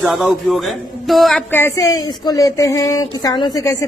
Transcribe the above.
ज्यादा उपयोग है। तो आप कैसे इसको लेते हैं, किसानों से कैसे?